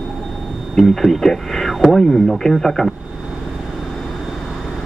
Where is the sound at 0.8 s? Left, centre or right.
Centre.